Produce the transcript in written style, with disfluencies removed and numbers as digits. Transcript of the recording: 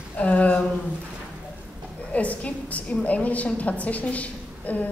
Es gibt im Englischen tatsächlich